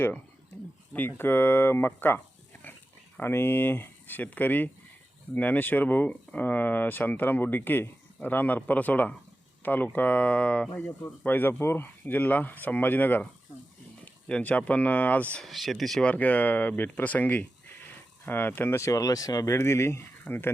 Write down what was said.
पीक मक्का आणि शेतकरी ज्ञानेश्वर भाऊ शांताराम भाऊ डिके, राहणार परसोडा, तालुका वैजापूर, जिल्हा संभाजीनगर यांची आपण आज शेती शिवार भेटप्रसंगी त्यांना शिवारला भेट दिली आणि.